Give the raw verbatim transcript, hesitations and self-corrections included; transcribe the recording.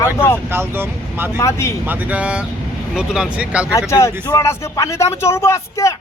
কালদম। কালদম মাদি। মাদি। মাদিটা নতুন আনছি কালকে একটা ডিম দিছি। আচ্ছা, জোড়াটা আজকে পানির দামে চলবো আজকে।